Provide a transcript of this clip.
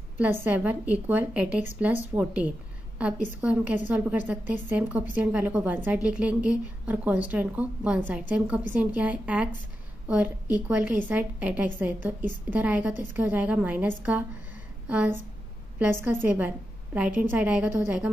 Plus 7 equal 8x plus 14। अब इसको हम कैसे सॉल्व कर सकते हैं, सेम कोफिशिएंट वाले को वन साइड लिख लेंगे और कांस्टेंट को one side. Same coefficient क्या है, एक्स और इक्वल के इस साइड 8x है, तो इस इधर आएगा तो इसका हो जाएगा माइनस का प्लस का 7, right hand side आएगा तो हो जाएगा।